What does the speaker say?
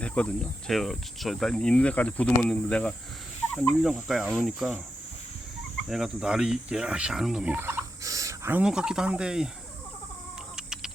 했거든요. 저 있는 데까지 보듬었는데 내가 한 1년 가까이 안 오니까 얘가 또 나를 얘 아씨 아는 놈인가, 아는 놈 같기도 한데.